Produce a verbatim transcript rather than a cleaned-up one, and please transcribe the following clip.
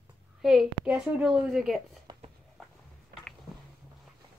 Hey, guess who the loser gets?